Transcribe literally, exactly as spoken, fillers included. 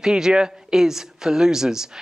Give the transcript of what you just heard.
Wikipedia is for losers.